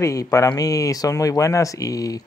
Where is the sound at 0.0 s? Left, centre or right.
Left.